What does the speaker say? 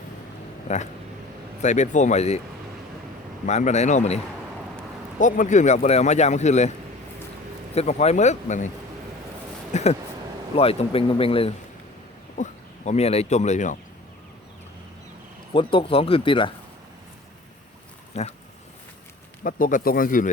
นะ ใส่เบ็ดโฟมไว้สิหมานไปไหนเนาะมื้อนี้ ตกมันขึ้นครับบ่ได้เอามายามมันขึ้นเลย เสร็จมาคอยมึกแบบนี้ ลอยตรงเปงตรงเปงเลย โอ้บ่มีอะไรจมเลยพี่น้อง ฝนตก2 คืนติดล่ะ นะ มาตกกับตกกลางคืนเลย